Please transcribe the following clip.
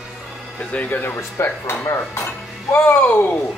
Because they ain't got no respect for America. Whoa!